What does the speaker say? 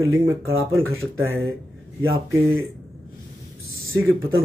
लिंग में कड़ापन घट सकता है या आपके शीघ्र पतन।